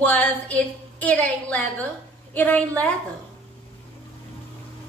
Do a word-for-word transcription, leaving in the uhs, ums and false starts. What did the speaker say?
Was it, it ain't leather. It ain't leather.